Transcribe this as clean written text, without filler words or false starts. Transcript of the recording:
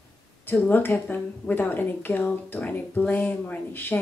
To look at them without any guilt or any blame or any shame.